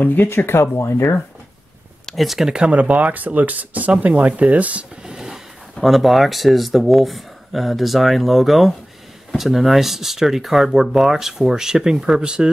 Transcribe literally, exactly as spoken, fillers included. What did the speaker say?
When you get your Cubwinder, it's going to come in a box that looks something like this. On the box is the Wolf uh, design logo. It's in a nice sturdy cardboard box for shipping purposes.